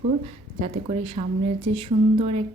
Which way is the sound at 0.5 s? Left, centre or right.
Right.